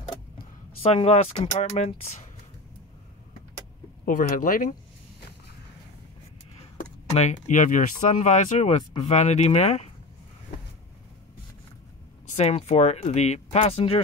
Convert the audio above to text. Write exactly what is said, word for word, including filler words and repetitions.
Sunglass compartment, overhead lighting. Now you have your sun visor with vanity mirror. Same for the passenger.